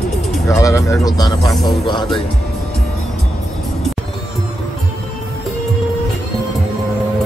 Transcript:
Galera me ajudando a passar os guardas aí.